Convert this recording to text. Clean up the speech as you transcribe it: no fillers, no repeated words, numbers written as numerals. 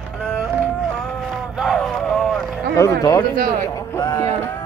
Oh, the dog? The dog. Yeah.